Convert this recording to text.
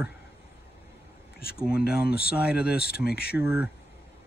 Just going down the side of this to make sure.